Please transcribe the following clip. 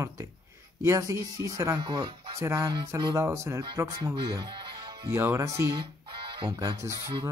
Norte. Y así sí serán saludados en el próximo video. Y ahora sí, pónganse su.